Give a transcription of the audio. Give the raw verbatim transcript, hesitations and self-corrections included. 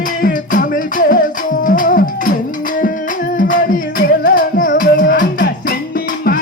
தமிழ் பேசும் செந்தில் வடிவேலனவன். அந்த சென்னி.